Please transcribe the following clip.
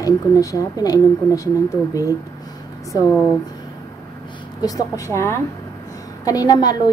Kain ko na siya, pinainom ko na siya ng tubig. So, gusto ko siya. Kanina.